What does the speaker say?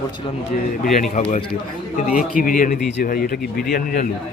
করছিলাম যে বিরিয়ানি খাবো আজকে, কিন্তু এ কী বিরিয়ানি দিয়েছে ভাই, এটা কি বিরিয়ানির আলু?